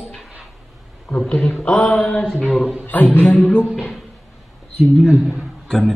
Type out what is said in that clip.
Nagtuloy. Ah, siguro. Ay, Signal, bro. Signal. Kami.